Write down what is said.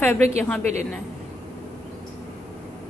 Fabric यहाँ पे लेना है।